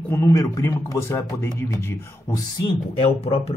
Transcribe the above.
Número primo que você vai poder dividir. O 5 é o próprio.